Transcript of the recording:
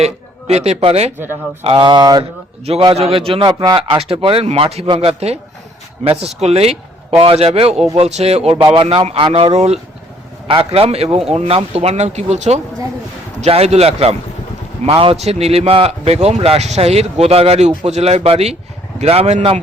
পেতে পারে। আর যোগাযোগের জন্য আপনারা আসতে পারেন মাটিভাঙ্গাতে, মেসেজ করলেই পাওয়া যাবে। ও বলছে ওর বাবার নাম আনোয়ারুল আকরাম এবং ওর নাম, তোমার নাম কি বলছো? জাহিদুল আকরাম। মা হচ্ছে নীলিমা বেগম, রাজশাহীর গোদাগাড়ি উপজেলায় বাড়ি, গ্রামের নাম।